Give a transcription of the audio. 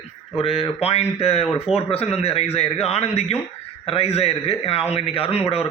ஒரு பாயிண்ட் ஒரு 4% வந்து ரைஸ் ஆகிருக்கு. ஆனந்திக்கும் ரைஸ் ஆகிருக்கு. ஏன்னா அவங்க இன்றைக்கி அருண் கூட ஒரு